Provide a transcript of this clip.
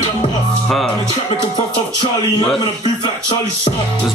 Huh. What? Let's